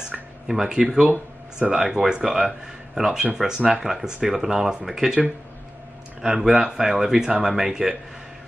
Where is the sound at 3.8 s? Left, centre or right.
Centre.